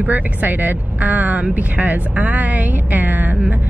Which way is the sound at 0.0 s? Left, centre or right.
Right.